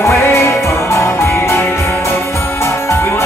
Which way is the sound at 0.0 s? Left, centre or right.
Left.